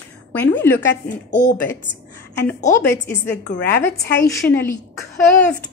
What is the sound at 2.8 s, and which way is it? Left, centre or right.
A woman's voice, centre.